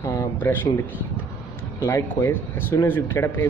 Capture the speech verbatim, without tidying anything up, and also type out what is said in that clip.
uh, brushing the teeth. Likewise, as soon as you get up.